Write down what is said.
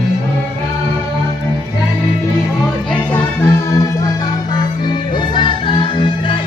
Гора, для їхнього дівчата, що там пасли гусата.